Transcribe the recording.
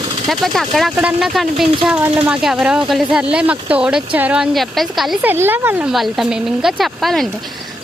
లేకపోతే అక్కడక్కడన్నా కనిపించే వాళ్ళు మాకు ఎవరో ఒకరు, సర్లే మాకు తోడొచ్చారు అని చెప్పేసి కలిసి వెళ్ళే వాళ్ళం వాళ్ళతో మేము. ఇంకా చెప్పాలంటే.